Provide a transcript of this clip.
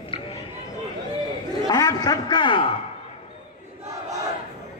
आप सबका।